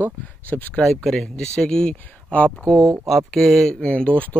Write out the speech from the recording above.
को सब्सक्राइब करें, जिससे कि आपको आपके दोस्तों।